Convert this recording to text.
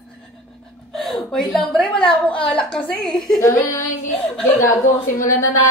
Wait lang, pre. Wala akong alak kasi. Hindi, gago. Simulan na.